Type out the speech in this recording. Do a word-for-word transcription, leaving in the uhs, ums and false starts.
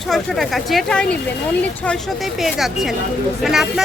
ছয়শো টাকা, যেটাই নেবেন অনলি ছয়শোতেই পেয়ে যাচ্ছেন। মানে আপনার।